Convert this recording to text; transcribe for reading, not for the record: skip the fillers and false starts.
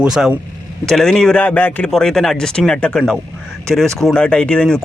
ലൂസാവും. ചിലതിന് ഇവർ ആ ബാക്കിൽ പുറകിൽ തന്നെ അഡ്ജസ്റ്റിംഗ് നട്ടൊക്കെ ഉണ്ടാവും, ചെറിയ സ്ക്രൂ ഉണ്ടാവും, ടൈറ്റ് ചെയ്ത്.